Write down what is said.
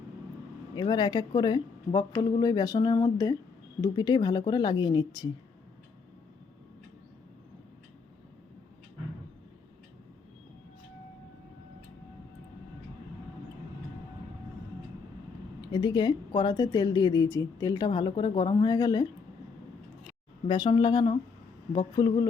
এবার এক এক করে বকফুলগুলো এই বেসনের মধ্যে দুপিটেই ভালো করে লাগিয়ে নিচ্ছি। এদিকে কড়াতে তেল দিয়ে দিয়েছি। তেলটা ভালো করে গরম হয়ে গেলে বেসন লাগানো বকফুলগুলো।